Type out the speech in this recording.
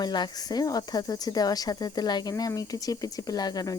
লাগছে, অর্থাৎ হচ্ছে দেওয়ার সাথে সাথে লাগে না, আমি একটু চেপে চেপে লাগানোর।